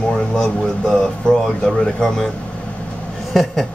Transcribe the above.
More in love with frogs. I read a comment.